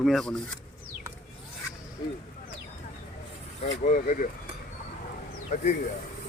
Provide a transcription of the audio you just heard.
பொறுமையாக பண்ணுங்க. போதும், கட்டு. கட்டிங்க.